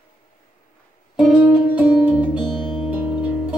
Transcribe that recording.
(no speech)